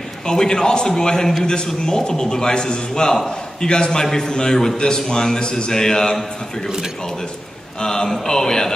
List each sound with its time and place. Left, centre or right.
0.3 s a man's voice: left
7.8 s a man's voice: left